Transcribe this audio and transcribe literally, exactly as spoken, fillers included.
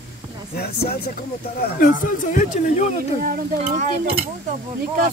La salsa, ¿cómo estará? La salsa, échale, Jonathan. De último. Ni.